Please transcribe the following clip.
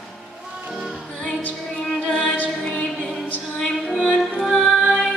I dreamed a dream in time gone by.